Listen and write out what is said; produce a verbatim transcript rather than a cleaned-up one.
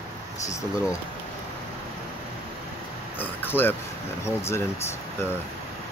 This is the little uh, clip that holds it into the